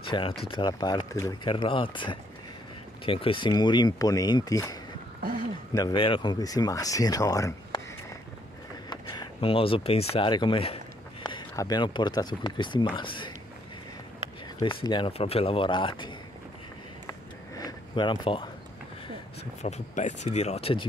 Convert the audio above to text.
C'era tutta la parte delle carrozze, c'erano questi muri imponenti, davvero, con questi massi enormi. Non oso pensare come abbiano portato qui questi massi. Questi li hanno proprio lavorati. Guarda un po', sono proprio pezzi di roccia giganti.